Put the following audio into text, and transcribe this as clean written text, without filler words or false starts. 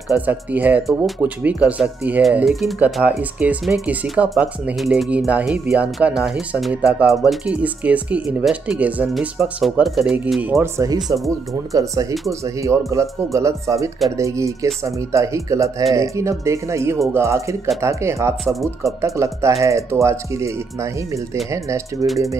कर सकती है तो वो कुछ भी कर सकती है। लेकिन कथा इस केस में किसी का पक्ष नहीं लेगी, ना ही बियान का ना ही समिता का, बल्कि इस केस की इन्वेस्टिगेशन निष्पक्ष होकर करेगी और सही सबूत ढूंढकर सही को सही और गलत को गलत साबित कर देगी कि समिता ही गलत है। लेकिन अब देखना ये होगा आखिर कथा के हाथ सबूत कब तक लगता है। तो आज के लिए इतना ही, मिलते हैं नेक्स्ट वीडियो में।